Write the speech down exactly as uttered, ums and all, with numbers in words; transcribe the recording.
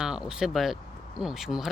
У себе, ну, в общем,